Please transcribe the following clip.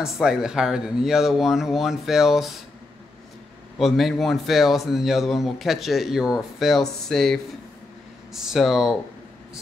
Slightly higher than the other one. One fails. Well, the main one fails, and then the other one will catch it. You're fail safe. So.